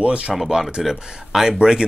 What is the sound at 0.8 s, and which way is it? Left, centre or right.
Speech, centre.